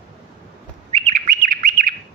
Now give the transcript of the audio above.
(no speech)